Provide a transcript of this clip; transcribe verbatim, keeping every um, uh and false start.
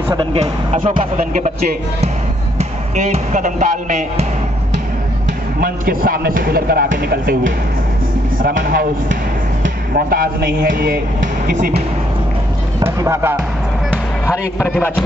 सदन के अशोका सदन के बच्चे एक कदम ताल में मंच के सामने से गुजर कर आगे निकलते हुए। रमन हाउस मोहताज नहीं है ये किसी भी प्रतिभा का, हर एक प्रतिभा।